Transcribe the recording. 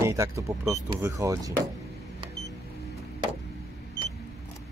I tak to po prostu wychodzi.